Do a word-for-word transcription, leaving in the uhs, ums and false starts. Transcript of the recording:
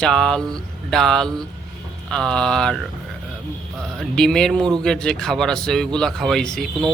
চাল, ডাল আর ডিমের মুরগের যে খাবার আছে ওইগুলা খাওয়াইছি। কোনো।